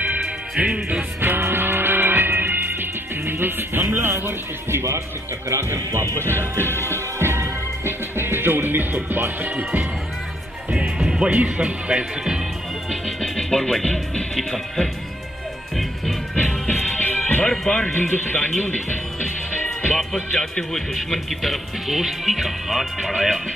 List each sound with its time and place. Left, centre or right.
0.0 s music: right
1.2 s music: right
5.5 s speech: right
6.1 s music: right
11.0 s music: centre
11.2 s speech: right
13.0 s music: centre
14.3 s speech: centre
16.6 s music: left
17.5 s speech: left
17.9 s speech: left
19.6 s music: left
20.3 s speech: centre
20.9 s speech: centre